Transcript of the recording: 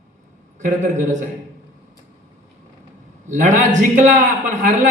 खरं तर गरज आहे. लढा जिंकला पण हारला.